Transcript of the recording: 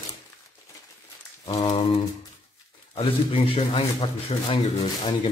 Alles übrigens schön eingepackt und schön eingeölt. Einige